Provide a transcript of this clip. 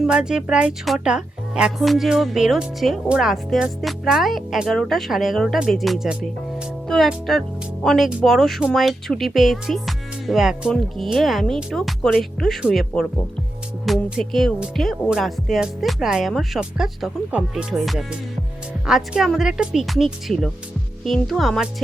বাজে প্রায় 6টা। এখন যে ও বেরোচ্ছে, ওর আস্তে আস্তে প্রায় 11টা 11:30 বেজেই যাবে। তো একটা অনেক বড় সময়ের ছুটি পেয়েছি। তো এখন গিয়ে আমি টুক করে একটু শুয়ে পড়ব। ঘুম থেকে উঠে ওর আস্তে আস্তে প্রায় আমার সব কাজ তখন কমপ্লিট হয়ে যাবে। আজকে আমাদের একটা পিকনিক ছিল, কিন্তু আমার